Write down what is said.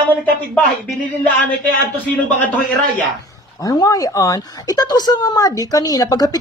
Amon kapitbahay, ibinilin la anay kay adto sino ba ngadto ha iraya. Ay, ngay-an. It at usa nga madi kanina, paghapit